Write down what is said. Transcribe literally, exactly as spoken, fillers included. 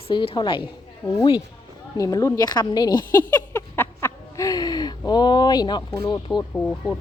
ซื้อเท่าไหร่ อุ้ย นี่มันรุ่นยายคำได้นี่ โอ้ยเนาะพูดพูดพูดพูด